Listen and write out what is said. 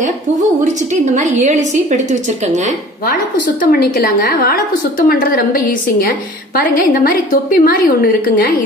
பூவை உரிச்சிட்டு இந்த மாதிரி 7 சீப் எடுத்து வச்சிருக்கேங்க. வாழைப்பூ சுத்தம் பண்ணிக்கலாங்க. வாழைப்பூ சுத்தம் பண்றது ரொம்ப ஈஸிங்க. பாருங்க, இந்த மாதிரி தொப்பி மாதிரி ஒண்ணு இருக்குங்க.